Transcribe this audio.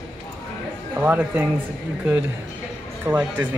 A lot of things that you could collect Disney.